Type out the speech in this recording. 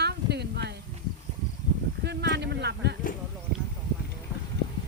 ตื่นไป ขึ้นมานี่มันหลับแล้ว เรื่องร้อนๆมา2 วันแล้ว